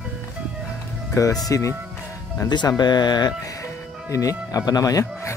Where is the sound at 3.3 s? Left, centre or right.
Left.